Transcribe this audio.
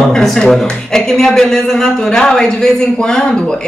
Não riscou, não. É que minha beleza natural é de vez em quando.